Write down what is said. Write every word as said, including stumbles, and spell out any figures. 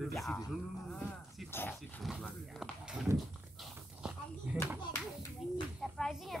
Surprising.